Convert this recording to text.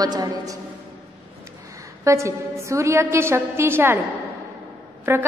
પહોંચાડે છે. પછી સૂર્ય કે શક્તિશાળી.